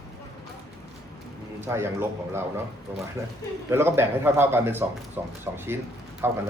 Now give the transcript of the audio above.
ใช่ยางลบของเราเนาะประมาณนั้นแล้วเราก็แบ่งให้เท่าๆกันเป็นสองชิ้นเท่ากัน